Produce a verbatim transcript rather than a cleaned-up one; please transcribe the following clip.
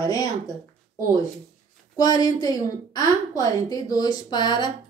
Quarenta, hoje, quarenta e um a quarenta e dois para.